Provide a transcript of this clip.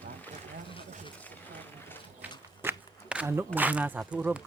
อนุโมทนาสาธุร่วม